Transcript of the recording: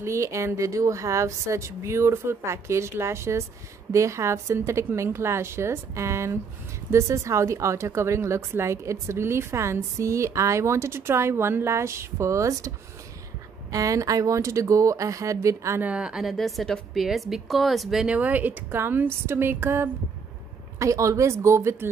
And they do have such beautiful packaged lashes. They have synthetic mink lashes, and this is how the outer covering looks like. It's really fancy. I wanted to try one lash first, and I wanted to go ahead with another set of pairs, because whenever it comes to makeup, I always go with